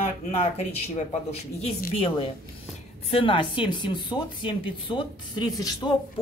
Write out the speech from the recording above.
На коричневой подошве. Есть белые. Цена 7700, 7500, 30 что.